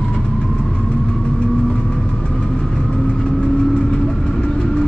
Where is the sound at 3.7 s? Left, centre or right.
Left.